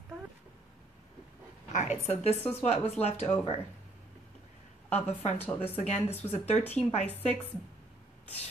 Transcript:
All right, so this was what was left over of a frontal. This, again, this was a 13 by 6.